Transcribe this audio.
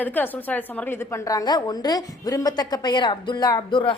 ரசூல் ஸல்லல்லாஹு அலைஹி வஸல்லம் அவர்கள் இது பண்றாங்க. ஒன்று விரும்பத்தக்க பெயர் அப்துல்லா, அப்துல்.